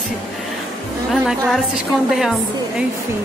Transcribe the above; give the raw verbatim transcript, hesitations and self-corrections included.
Ana Clara se escondendo, enfim.